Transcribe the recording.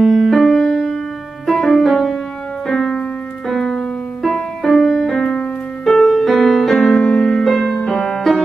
(no speech)